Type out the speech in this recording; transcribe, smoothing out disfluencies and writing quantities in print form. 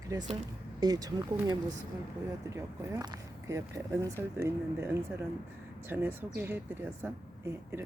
그래서 이 점공의 모습을 보여드렸고요. 그 옆에 은설도 있는데 은설은 전에 소개해드려서 예, 이렇게.